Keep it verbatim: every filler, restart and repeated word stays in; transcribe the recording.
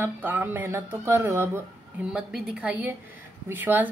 आप काम मेहनत तो कर रहे हो, अब हिम्मत भी दिखाइए, विश्वास।